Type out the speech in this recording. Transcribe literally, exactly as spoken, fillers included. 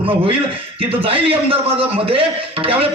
होईल, तिथं जाईल यमधर्मामध्ये त्यावेळी.